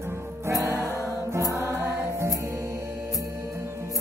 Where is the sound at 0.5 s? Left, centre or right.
Right.